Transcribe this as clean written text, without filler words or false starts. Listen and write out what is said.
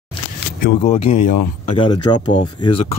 Here we go again, y'all. I got a drop off. Here's a car.